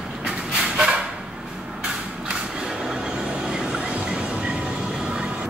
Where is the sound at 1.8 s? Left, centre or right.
Centre.